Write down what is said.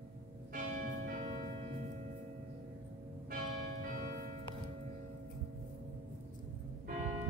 (no speech)